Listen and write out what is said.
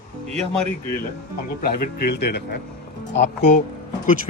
ये हमारी ग्रिल है, हमको प्राइवेट ग्रिल दे रखा है। आपको कुछ।